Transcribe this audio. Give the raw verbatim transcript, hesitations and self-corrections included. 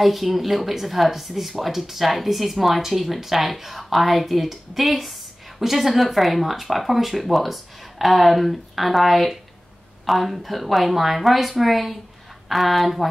Taking little bits of herbs. So this is what I did today. This is my achievement today. I did this, which doesn't look very much, but I promise you it was. Um, and I, I put away my rosemary and my